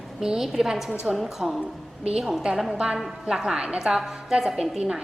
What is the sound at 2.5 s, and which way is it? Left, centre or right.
Speech, centre.